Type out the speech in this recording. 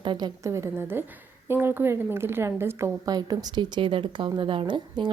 Length വരുന്നത്. നിങ്ങൾക്ക് വേണമെങ്കിൽ രണ്ട് ടോപ്പായിട്ടും സ്റ്റിച്ച് ചെയ്തെടുക്കാവുന്നതാണ്. നിങ്ങൾ.